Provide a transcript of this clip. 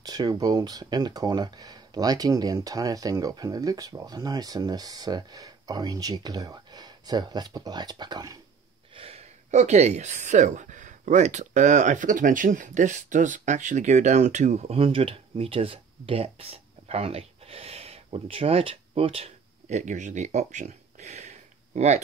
Two bulbs in the corner, lighting the entire thing up, and it looks rather nice in this orangey glow. So let's put the lights back on. Okay, so, right, I forgot to mention, this does actually go down to 100 meters depth, apparently. Wouldn't try it, but it gives you the option. Right.